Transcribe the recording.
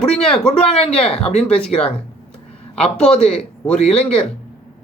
பிடிங்க, கொண்டு வாங்க இங்கே அப்படின்னு பேசிக்கிறாங்க. அப்போது ஒரு இளைஞர்